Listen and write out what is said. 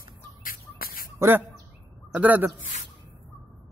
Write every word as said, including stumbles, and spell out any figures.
اورے آ، ایدھر ایدھر۔